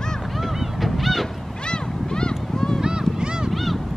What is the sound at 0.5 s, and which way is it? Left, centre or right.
Goose, centre.